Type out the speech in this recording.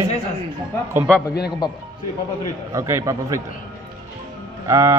Con papa, viene con papa. Sí, papa frita. Ok, papa frita.